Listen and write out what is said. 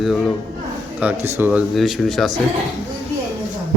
হলো তার কিছু জিনিস ফিনিস আছে।